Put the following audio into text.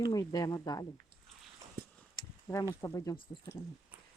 І ми йдемо далі. Давай, может, обойдем с той стороны.